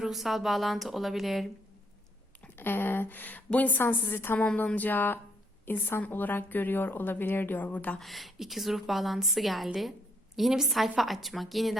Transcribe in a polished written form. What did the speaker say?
Ruhsal bağlantı olabilir. Bu insan sizi tamamlanacağı insan olarak görüyor olabilir diyor burada. İkiz ruh bağlantısı geldi. Yeni bir sayfa açmak, yeniden.